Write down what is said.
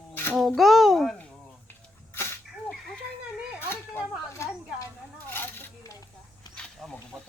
Oh, go. Oh, kaya nga ni, ari kaya maagaan-gaan, ano, o ato kilay ka. Ah, magubat.